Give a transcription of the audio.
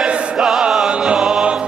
Destano.